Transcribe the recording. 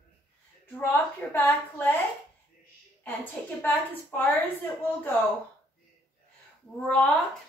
Drop your back leg and take it back as far as it will go. Rock.